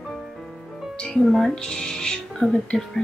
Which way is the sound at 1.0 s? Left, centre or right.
Centre.